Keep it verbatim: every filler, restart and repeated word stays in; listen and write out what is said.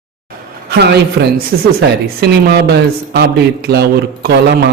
Hi friends, is sorry cinema buzz அப்டேட்டில் ஒரு கொலமா.